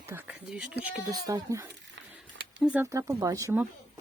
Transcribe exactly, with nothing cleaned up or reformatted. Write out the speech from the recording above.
Так, дві штучки достатньо. І завтра побачимо.